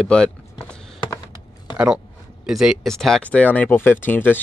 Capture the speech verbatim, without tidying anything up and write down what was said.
But I don't, is, a, is tax day on April fifteenth this